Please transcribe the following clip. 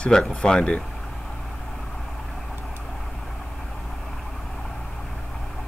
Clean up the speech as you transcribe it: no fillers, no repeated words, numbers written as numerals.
See if I can find it.